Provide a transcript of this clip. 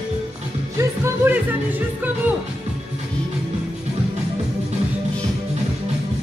Jusqu'au bout les amis, jusqu'au bout.